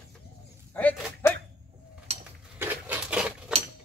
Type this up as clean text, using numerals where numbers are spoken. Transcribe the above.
Cállate. Hey.